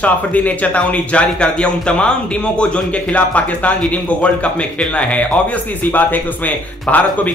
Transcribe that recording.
आफरीदी ने चेतावनी जारी कर दिया उन तमाम टीमों को जो उनके खिलाफ पाकिस्तान की टीम को वर्ल्ड कप में खेलना है। ऑब्वियसली सी बात है कि उसमें भारत को भी।